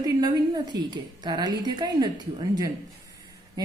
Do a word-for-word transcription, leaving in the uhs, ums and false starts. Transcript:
નવીન નથી કે તારા લીધે કાંઈ નથી થયું અંજન.